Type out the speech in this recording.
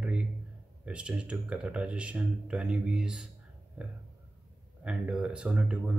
Eustachian tube catheterization, 20 Bs, and sonotube.